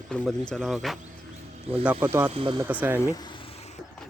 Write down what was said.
इकडून मधून चला हो का, तुम्हाला दाखवतो आतमधनं कसं आहे आम्ही.